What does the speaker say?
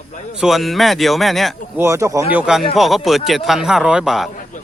ส่วนแม่เดี่ยวแม่เนี้ยวัวเจ้าของเดียวกัน พ่อเขาเปิด 7,500 บาท